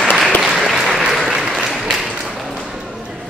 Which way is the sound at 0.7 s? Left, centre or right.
Centre.